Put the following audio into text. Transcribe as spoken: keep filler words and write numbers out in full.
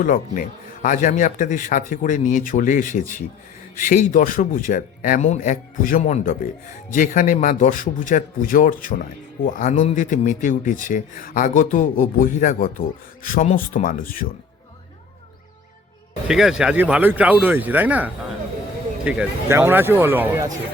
লগ্নে আজ আমি আপনাদের সাথে করে নিয়ে চলে এসেছি সেই দশভূজার এমন এক পুজো মণ্ডপে, যেখানে মা দশভূজার পুজো অর্চনায় ও আনন্দেতে মেতে উঠেছে আগত ও বহিরাগত সমস্ত মানুষজন। ঠিক আছে, আজকে ভালোই ক্রাউড হয়েছে, তাই না? ঠিক আছে, কেমন আছো বলো আমার?